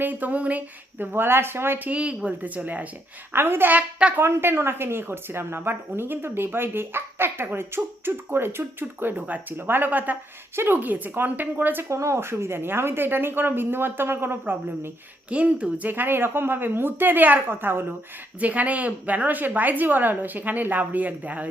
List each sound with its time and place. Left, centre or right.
0.0 s a woman's voice: right
0.9 s speech: right
1.9 s a woman's voice: right
3.3 s speech: right
3.7 s a woman's voice: right
4.2 s speech: right
9.1 s a woman's voice: right
11.9 s speech: right
15.3 s a woman's voice: right
15.8 s speech: right
18.3 s a woman's voice: right